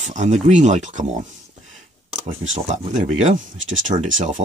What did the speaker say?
And the green light will come on. If I can stop that, there we go. It's just turned itself